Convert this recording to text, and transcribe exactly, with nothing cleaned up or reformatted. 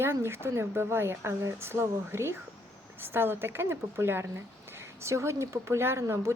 Ніхто не вбиває, але слово "гріх" стало таке непопулярне. Сьогодні популярно бути.